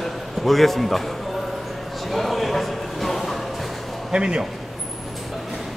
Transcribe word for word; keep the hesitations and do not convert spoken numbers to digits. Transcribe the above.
모르겠습니다. 혜민이 형.